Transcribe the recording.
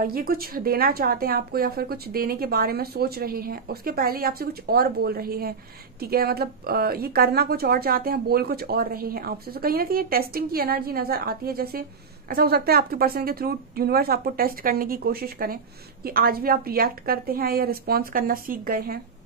ये कुछ देना चाहते हैं आपको या फिर कुछ देने के बारे में सोच रहे हैं, उसके पहले ही आपसे कुछ और बोल रहे हैं, ठीक है। मतलब ये करना कुछ और चाहते हैं, बोल कुछ और रहे हैं आपसे। तो कहीं ना कहीं ये टेस्टिंग की एनर्जी नजर आती है। जैसे ऐसा हो सकता है आपके पर्सन के थ्रू यूनिवर्स आपको टेस्ट करने की कोशिश करें कि आज भी आप रिएक्ट करते हैं या रिस्पॉन्स करना सीख गए हैं।